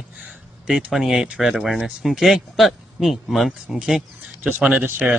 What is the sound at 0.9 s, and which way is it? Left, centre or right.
Speech, centre.